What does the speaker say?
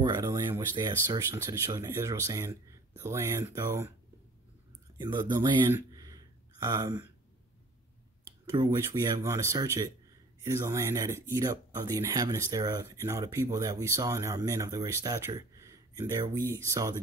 Of the land which they had searched unto the children of Israel, saying, the land through which we have gone to search it, it is a land that is eat up of the inhabitants thereof, and all the people that we saw in our men of the great stature. And there we saw the